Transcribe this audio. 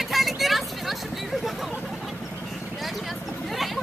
Terliklerim.